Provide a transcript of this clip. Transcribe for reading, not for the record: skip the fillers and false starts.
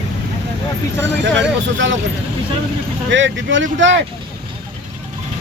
त्या गाडीत बसव, जा लवकर. ए, डीपीवाली कुठे आहे?